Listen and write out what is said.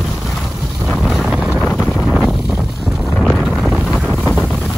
(no speech)